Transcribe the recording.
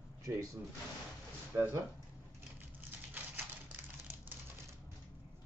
Jason Spezza.